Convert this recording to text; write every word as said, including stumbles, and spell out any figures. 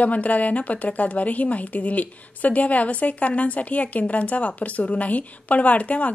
मंत्रालयानं पत्रकाद्वारे ही माहिती दिली. सध्या व्यावसायिक कारणांसाठी या केंद्रांचा वापर सुरू नाही, पण वाढत्या.